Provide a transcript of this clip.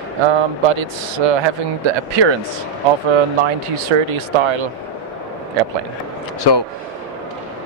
But it's having the appearance of a 1930 style airplane. So.